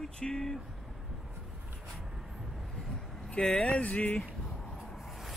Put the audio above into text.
Choo. Okay, Angie.